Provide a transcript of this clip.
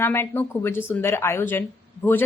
ટુર્નામેન્ટનું ખૂબ જ સુંદર આયોજન ભોજન.